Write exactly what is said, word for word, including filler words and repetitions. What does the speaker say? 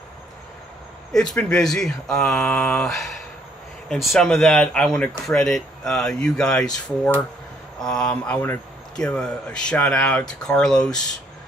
It's been busy, uh, and some of that I want to credit uh, you guys for. Um, I want to give a, a shout out to Carlos.